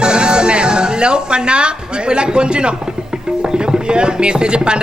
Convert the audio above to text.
சொன்னேன். லவ் பண்ணா இப்ப எல்லாம் கொஞ்சணும். மெசேஜ் பண்ற.